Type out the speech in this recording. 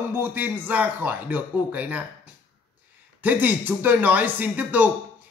Putin ra khỏi được Ukraine. Thế thì chúng tôi nói xin tiếp tục.